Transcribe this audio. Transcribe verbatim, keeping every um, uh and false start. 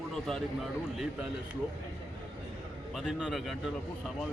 మూడో తారీఖు నాడు లీ ప్యాలెస్లో పదిన్నర గంటలకు సమావేశం.